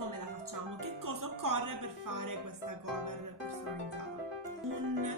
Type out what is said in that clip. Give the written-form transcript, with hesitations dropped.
Come la facciamo? Che cosa occorre per fare questa cover personalizzata? Un